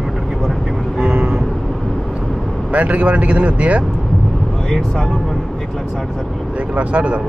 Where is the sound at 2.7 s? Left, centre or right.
Right.